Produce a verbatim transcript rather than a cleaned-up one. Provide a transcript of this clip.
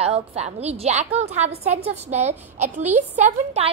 Dog family, jackals have a sense of smell at least seven times.